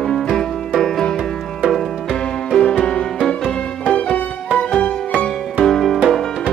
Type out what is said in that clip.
(no speech)